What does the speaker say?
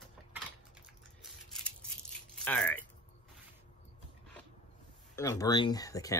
All right. I'm gonna bring the camera.